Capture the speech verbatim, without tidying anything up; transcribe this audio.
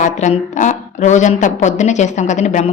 రాత్రంతా రోజంతా పొద్దున్నే చేస్తాం కదండి బ్రహ్మ.